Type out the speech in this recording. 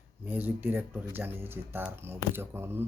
Music ডিরেক্টরই জানে যে তার মুভি যখন।